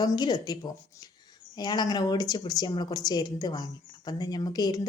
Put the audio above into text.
എങ്കിലും എത്തിപ്പോവും. അയാളങ്ങനെ ഓടിച്ച് പിടിച്ച് നമ്മൾ കുറച്ച് എരുന്ത് വാങ്ങി. അപ്പം നമുക്ക് എരുന്ത്.